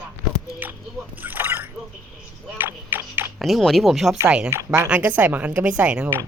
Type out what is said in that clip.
อันนี้หัวที่ผมชอบใส่นะ บางอันก็ใส่บางอันก็ไม่ใส่นะครับผม